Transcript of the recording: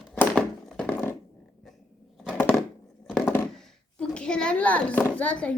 Bu kenarlar zaten.